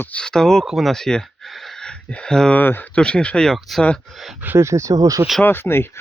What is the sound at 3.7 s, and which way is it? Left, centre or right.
Speech, centre.